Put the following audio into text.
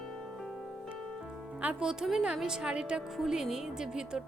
আর প্রথমে না আমি শাড়িটা খুলিনি যে ভিতর।